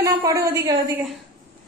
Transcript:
না পড়ো, ওদিকে ওদিকে।